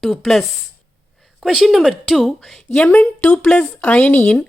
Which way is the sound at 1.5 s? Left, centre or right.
Centre.